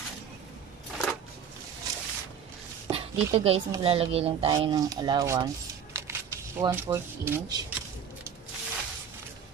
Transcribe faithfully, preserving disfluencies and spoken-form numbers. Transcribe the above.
Dito guys, maglalagay lang tayo ng allowance. one fourth inch.